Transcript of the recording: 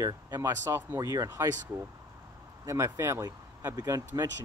And my sophomore year in high school, that my family had begun to mention.